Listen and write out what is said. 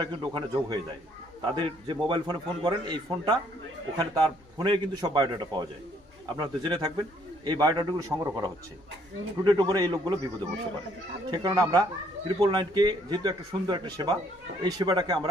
কিন্তু ওখানে যোগ হয়ে যায়। তাদের যে মোবাইল ফোনে ফোন করেন, এই ফোনটা ওখানে তার ফোনে কিন্তু সব বায়োডাটা পাওয়া যায়। আপনারা তো জেনে থাকবেন, এই বায়োডাটাগুলো সংগ্রহ করা হচ্ছে। টুডে টুমোরো এই লোকগুলো বিপদে পড়তে পারে। সে কারণে আমরা 999কে যেহেতু একটা সুন্দর একটা সেবা, এই সেবাটাকে আমরা।